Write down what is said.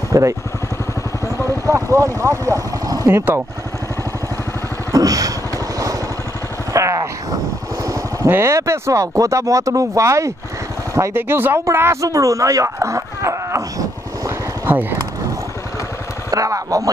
Peraí. Tem um barulho de cachorro ali embaixo, viado. Então. É, pessoal, quando a moto não vai, aí tem que usar o braço, Bruno. Aí, ó. Aí. Pera lá, vamos.